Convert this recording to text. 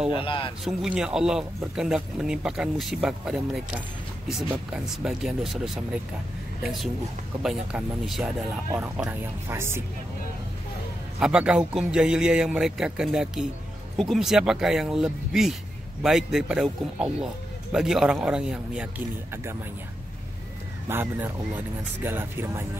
Bahwa sungguhnya Allah berkehendak menimpakan musibah kepada mereka disebabkan sebagian dosa-dosa mereka, dan sungguh kebanyakan manusia adalah orang-orang yang fasik. Apakah hukum jahiliyah yang mereka kehendaki? Hukum siapakah yang lebih baik daripada hukum Allah bagi orang-orang yang meyakini agamanya? Maha benar Allah dengan segala firman-Nya.